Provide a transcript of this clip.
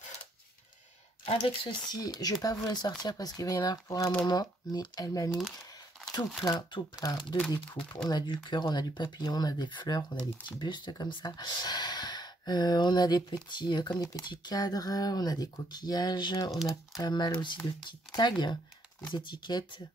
Avec ceci, je vais pas vous les sortir parce qu'il va y en avoir pour un moment, mais elle m'a mis tout plein, tout plein de découpes. On a du cœur, on a du papillon, on a des fleurs, on a des petits bustes comme ça. On a des petits, comme des petits cadres, on a des coquillages, on a pas mal aussi de petits tags, des étiquettes.